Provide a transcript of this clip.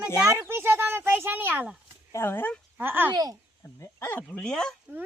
તમે દારૂ પીશો તો અમે પૈસા નહીં આલો. એમ એમ? હા. અલા ભૂલિયા.